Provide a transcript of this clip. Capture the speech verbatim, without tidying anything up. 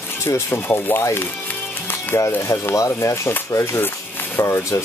To us from Hawaii. A guy that has a lot of National Treasure cards.